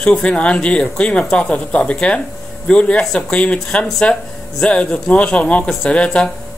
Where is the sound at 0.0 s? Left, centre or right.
Centre.